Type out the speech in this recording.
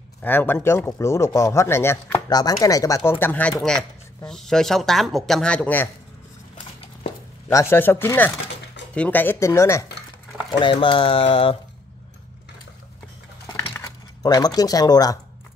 Bánh trớn cục lửa đồ còn hết này nha. Rồi bán cái này cho bà con 120 ngàn. C68 120 ngàn. Rồi C69 nè. Thêm cây ít tinh nữa nè. Con này mất chiến sang đồ rồi.